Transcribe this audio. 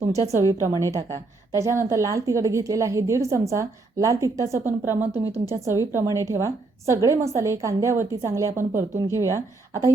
तुमच्या चवीप्रमाणे टाका. त्याच्यानंतर लाल तिखट घेतलेलं आहे 1.5 चमचा. लाल तिखटाचं पण प्रमाण तुम्ही तुमच्या चवीप्रमाणे ठेवा. सगळे मसाले कांद्यावरती चांगले आपण परतून घेऊया. आता.